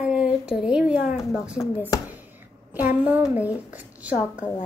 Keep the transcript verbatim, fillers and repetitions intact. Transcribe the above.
Today we are unboxing this camel milk chocolate.